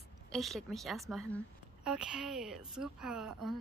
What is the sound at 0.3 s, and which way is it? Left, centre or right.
A woman's voice, centre.